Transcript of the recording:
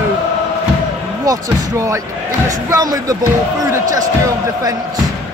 What a strike. He just ran with the ball through the Chesterfield defence.